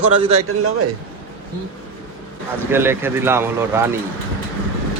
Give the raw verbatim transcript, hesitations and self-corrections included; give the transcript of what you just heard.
রাজুদা, এটা নিলে হবে? আজকে লিখে দিলাম হলো রানী।